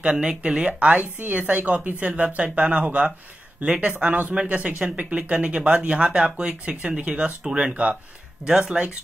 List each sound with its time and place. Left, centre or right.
0.0 s speech: centre
8.5 s speech: centre